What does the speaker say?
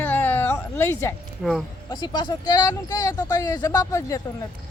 લઈ જાય. પછી પાછો કેળાનું કહીએ તો કઈ જવાબ જ દેતો નથી.